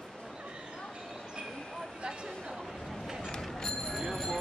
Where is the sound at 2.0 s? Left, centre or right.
Right.